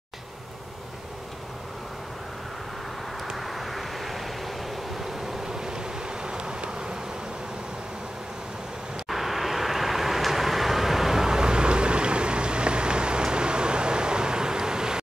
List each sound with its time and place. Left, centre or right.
3.3 s vehicle: centre
9.1 s vehicle: centre